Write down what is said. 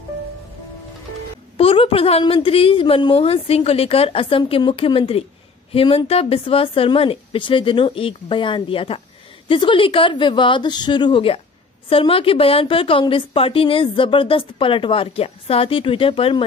पूर्व प्रधानमंत्री मनमोहन सिंह को लेकर असम के मुख्यमंत्री हिमंता बिस्वा शर्मा ने पिछले दिनों एक बयान दिया था, जिसको लेकर विवाद शुरू हो गया। शर्मा के बयान पर कांग्रेस पार्टी ने जबरदस्त पलटवार किया। साथ ही ट्विटर पर।